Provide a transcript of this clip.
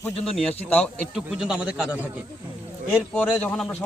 পর্যন্ত নিয়ে আসি, তাও একটু পর্যন্ত আমাদের কাদা থাকে। এরপরে যখন আমরা।